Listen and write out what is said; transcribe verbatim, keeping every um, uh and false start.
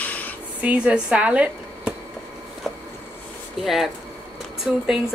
Caesar salad. We have two things.